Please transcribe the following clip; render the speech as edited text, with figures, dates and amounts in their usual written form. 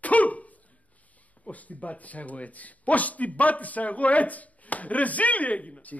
Πώς την πάτησα εγώ έτσι; Πώς την πάτησα εγώ έτσι; Ρεζίλι έγινα.